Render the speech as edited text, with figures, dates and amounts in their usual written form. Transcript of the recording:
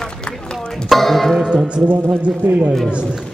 Left onto the 100 kilos.